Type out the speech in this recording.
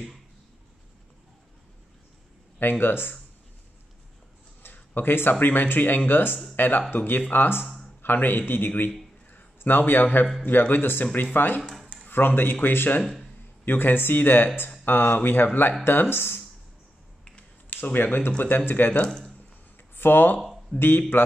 Angles. Okay, supplementary angles add up to give us 180 degree. Now we are going to simplify from the equation. You can see that we have like terms, so we are going to put them together. 4d plus